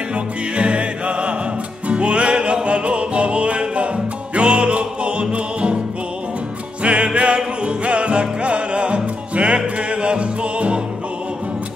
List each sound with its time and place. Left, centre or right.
0.1 s music: right
6.8 s music: right